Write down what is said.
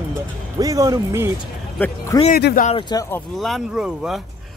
We're going to meet the creative director of Land Rover.